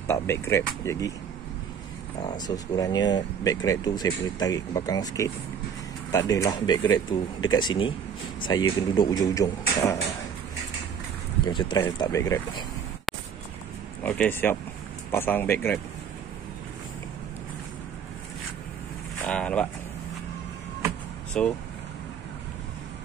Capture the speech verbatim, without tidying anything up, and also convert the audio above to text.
Tak back grab lagi. Ha, so sekurangnya back grab tu saya boleh tarik ke belakang sikit. Tak adalah back grab tu dekat sini, saya kena duduk ujung-ujung. Ha. Jom kita try letak back grab. Okey, siap pasang back grab. Ha, nampak? So.